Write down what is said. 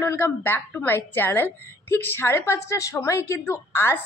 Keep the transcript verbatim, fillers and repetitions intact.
Welcome back to my channel. ঠিক সাড়ে পাঁচটার সময় কিন্তু আজ।